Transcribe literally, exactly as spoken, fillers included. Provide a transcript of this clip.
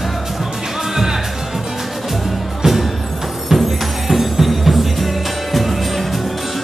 Vamos que vamos, galera!